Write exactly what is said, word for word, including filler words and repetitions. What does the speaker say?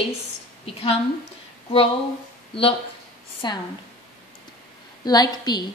Taste, become, grow, look, sound. Like be.